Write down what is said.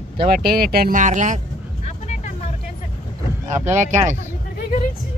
तेव्हा ते टर्न मारला. आपण टर्न मारू त्यांच्या. आपल्याला खेळायचं. तर काय करायची?